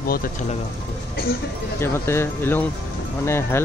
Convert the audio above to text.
बहुत अच्छा लगा हमको कि मतलब ये लोग माने हेल्प।